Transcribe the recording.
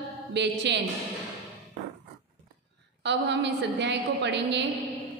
बेचैन। अब हम इस अध्याय को पढ़ेंगे।